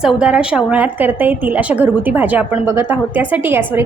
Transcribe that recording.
चवदार अशा उन्हाळ्यात करता येतील अशा घरगुती भाज्या आपण बघत आहोत. त्यासाठी गॅसवर एक